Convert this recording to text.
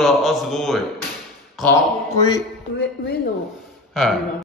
あ、すごい。かっこいい。上の。はい。